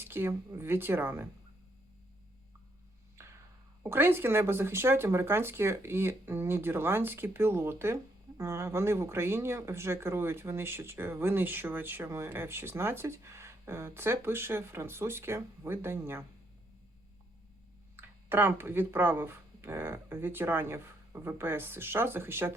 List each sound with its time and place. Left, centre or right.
0.0 s speech: centre
3.8 s speech: centre
17.9 s speech: centre